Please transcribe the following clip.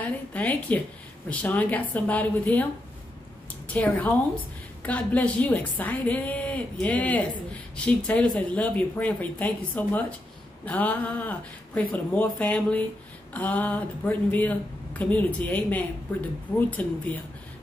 Thank you. Rashawn got somebody with him. Terry Holmes, God bless you. Excited. Yes. Sheik Taylor says, love you. Praying for you. Thank you so much. Pray for the Moore family, the Burtonville community. Amen. The Brutonville.